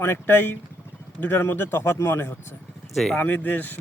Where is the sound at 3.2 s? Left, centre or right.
Left.